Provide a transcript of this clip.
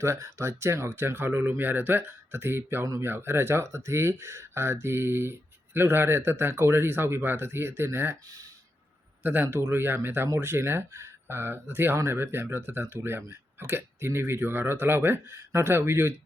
အတွက်သူကကြံ့အောင်ကြံ့ခေါက်လုပ်လို့မရတဲ့အတွက်သူဌေးပြောင်းလို့မရဘူး။အဲ့ဒါကြောင့်သူဌေးဒီလုပ်ထားတဲ့သက်တမ်းကုန်တဲ့ထိစောက်ပြီးပါသူဌေးအစ်စ်နဲ့သက်တမ်းတိုးလို့ရမယ်ဒါမှမဟုတ်လို့ရှိရင်လည်းသူဌေးဟောင်းနဲ့ပဲပြန်ပြီးတော့သက်တမ်းတိုးလို့ရမယ်ဟုတ်ကဲ့ဒီနေ့ဗီဒီယိုကတော့ဒီလောက်ပဲ။နောက်ထပ်ဗီဒီယို။